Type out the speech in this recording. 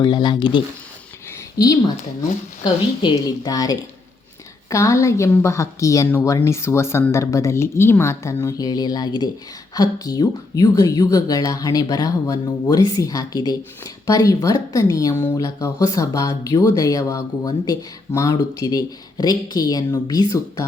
ಕೊಳ್ಳಲಾಗಿದೆ. ಈ ಮಾತನ್ನು ಕವಿ ಹೇಳಿದ್ದಾರೆ. ಕಾಲ ಎಂಬ ಹಕ್ಕಿಯನ್ನು ವರ್ಣಿಸುವ ಸಂದರ್ಭದಲ್ಲಿ ಈ ಮಾತನ್ನು ಹೇಳಲಾಗಿದೆ. ಹಕ್ಕಿಯು ಯುಗ ಯುಗಗಳ ಹಣೆಬರಹವನ್ನು ಒರೆಸಿ ಹಾಕಿದೆ. ಪರಿವರ್ತನೆಯ ಮೂಲಕ ಹೊಸ ಭಾಗ್ಯೋದಯವಾಗುವಂತೆ ಮಾಡುತ್ತಿದೆ. ರೆಕ್ಕೆಯನ್ನು ಬೀಸುತ್ತಾ.